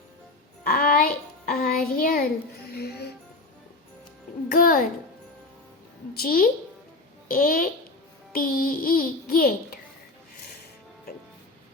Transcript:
I R L, girl. GATE, gate.